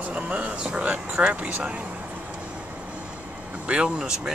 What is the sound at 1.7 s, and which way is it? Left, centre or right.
Vehicle, right.